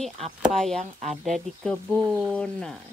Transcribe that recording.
Apa yang ada di kebun. Nah,